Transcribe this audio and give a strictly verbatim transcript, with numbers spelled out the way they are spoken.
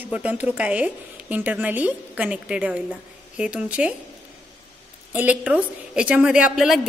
Button through काय आहे, internally connected आहे ऑइलला. हे तुमचे इलेक्ट्रोड्स. याच्यामध्ये आपल्याला.